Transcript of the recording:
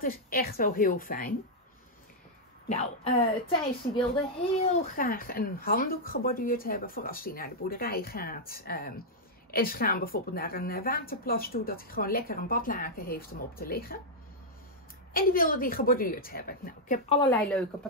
Dat is echt wel heel fijn. Nou, Thijs die wilde heel graag een handdoek geborduurd hebben voor als hij naar de boerderij gaat. En ze gaan bijvoorbeeld naar een waterplas toe, dat hij gewoon lekker een badlaken heeft om op te liggen. En die wilde die geborduurd hebben. Nou, ik heb allerlei leuke